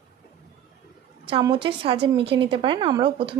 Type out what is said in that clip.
চামচের সাহায্যে মেখে নিতে পারেন। আমরাও প্রথমে।